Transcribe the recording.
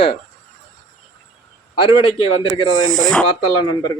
அறுவடைக்கு வந்திருக்கிறது என்பதை பார்த்தலாம் நண்பர்கள்.